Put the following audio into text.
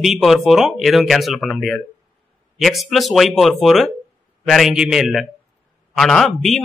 B power 4 எதுவும் cancel பண்ண முடியாது. X plus y power 4 வேற எங்கேயுமே இல்லை. ஆனா b.